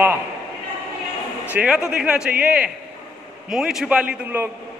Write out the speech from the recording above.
वाह, चेहरा तो दिखना चाहिए, मुंह ही छुपा ली तुम लोग।